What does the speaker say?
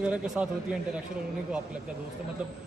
वगैरह के साथ होती है इंटरेक्शन और उन्हीं को आपको लगता है दोस्त है, मतलब।